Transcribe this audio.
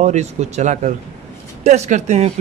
और इसको चलाकर टेस्ट करते हैं।